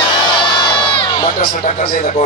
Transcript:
مٽ سان ٽڪر ته.